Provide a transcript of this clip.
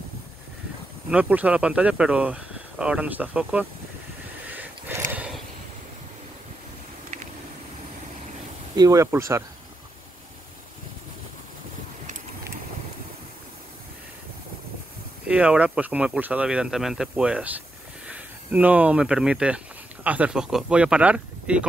No he pulsado la pantalla, pero ahora no está foco. Y voy a pulsar. Y ahora, pues como he pulsado, evidentemente, pues no me permite hacer foco. Voy a parar y